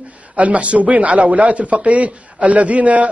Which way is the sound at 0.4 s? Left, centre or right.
Right.